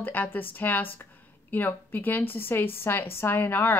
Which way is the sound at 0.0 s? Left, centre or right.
Left.